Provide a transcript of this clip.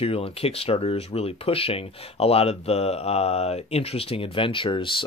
And Kickstarter is really pushing a lot of the interesting adventures.